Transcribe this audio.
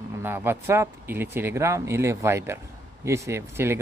На WhatsApp или Telegram или Viber. Если в Telegram.